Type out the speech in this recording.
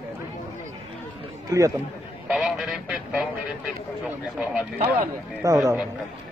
Kelihatan. Tolong di-repeat untuk informasi. Tahu. Tahu.